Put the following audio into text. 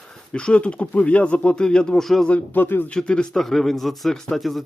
І що я тут купив? Я заплатив, я думав, що я заплатив 400 гривень за це, кстати, за.